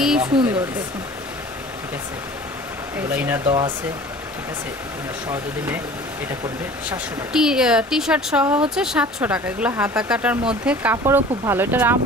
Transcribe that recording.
কি সুন্দর দেখুন। ঠিক আছে, এগুলো ইনার দেওয়া আছে, ঠিক আছে, ইনার সহ যদি নেয় এটা পড়বে 700 টাকা। টি শার্ট সহ হচ্ছে 700 টাকা। এগুলো হাতা কাটার মধ্যে, কাপড়ও খুব ভালো। এটা।